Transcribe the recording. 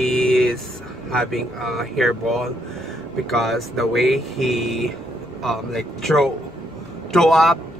Is having a hairball because the way he like throw up.